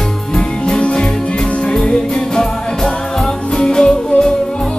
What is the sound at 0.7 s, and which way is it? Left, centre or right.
Music, left.